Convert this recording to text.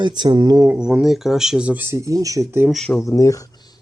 Ну, вони краще за всі інші тим, що в них.